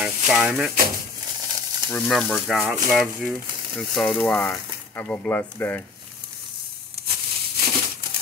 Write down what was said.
Assignment. Remember, God loves you, and so do I. Have a blessed day.